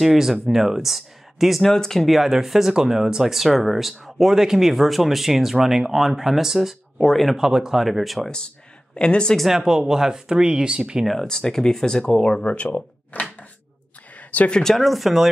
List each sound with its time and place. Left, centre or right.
0.0 s speech: centre
1.7 s speech: centre
2.0 s speech: centre
8.9 s speech: centre
9.4 s speech: centre
11.1 s speech: centre; by 13.5 s left
14.1 s a sound: left
14.6 s speech: centre